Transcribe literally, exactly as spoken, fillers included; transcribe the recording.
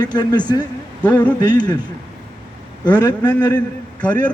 Eklenmesi doğru değildir. Öğretmenlerin kariyer